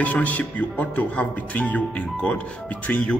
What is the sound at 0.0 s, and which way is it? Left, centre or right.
Speech, left.